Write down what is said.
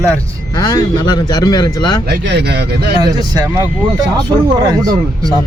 நல்லா இருந்துச்சு. நல்லா இருந்துச்சு, அருமையாக இருந்துச்சுல. லைக் செம கூட்டம், சூப்பராக இருந்துச்சு.